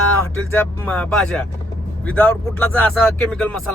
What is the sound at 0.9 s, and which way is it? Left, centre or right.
Speech, centre.